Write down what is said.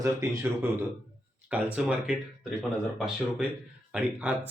300 रुपये होतं. कालचं मार्केट 53,500 रुपये आणि आज.